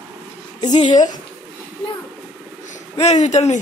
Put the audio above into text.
Is he here? No. Where is he? Tell me.